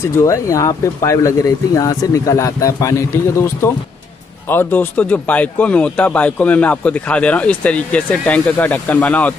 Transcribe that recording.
जो है यहाँ पे पाइप लगी रहती है, यहाँ से निकल आता है पानी, ठीक है दोस्तों। और दोस्तों जो बाइकों में होता है, बाइकों में मैं आपको दिखा दे रहा हूँ, इस तरीके से टैंक का ढक्कन बना होता।